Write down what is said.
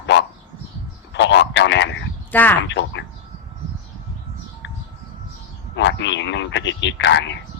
บอกพ่อออกเจ้าแน่นะ จ้า นำโชคนะ งวดนี้ 1 พฤศจิกาเนี่ย